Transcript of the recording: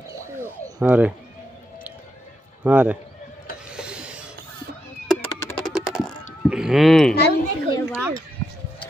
अरे अरे।